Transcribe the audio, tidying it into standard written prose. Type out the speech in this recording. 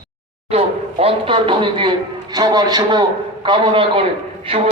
অন্তর্ধ্বনি দিয়ে সবার শুভ কামনা করে শুভ।